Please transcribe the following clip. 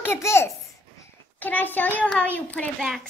Look at this. Can I show you how you put it back?